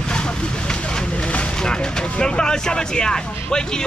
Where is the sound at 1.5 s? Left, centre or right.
Centre.